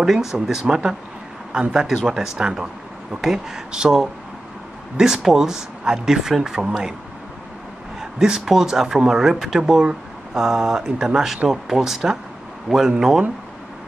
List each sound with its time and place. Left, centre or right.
0.0 s speech: centre
8.0 s a man's voice: centre